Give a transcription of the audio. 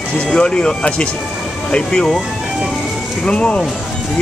Sis Violi, oh, sis IP, oh. Tignan mo.